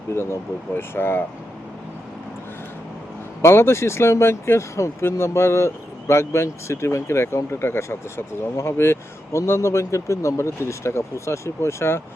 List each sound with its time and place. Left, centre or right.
0.1 s speech: left
3.4 s speech: left